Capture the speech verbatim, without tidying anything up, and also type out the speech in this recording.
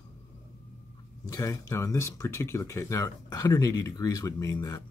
Okay, now in this particular case, now a hundred eighty degrees would mean that.